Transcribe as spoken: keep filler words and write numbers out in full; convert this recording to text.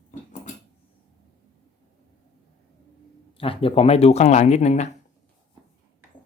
อ่ะเดี๋ยวผมให้ดูข้างหลังนิดนึงนะ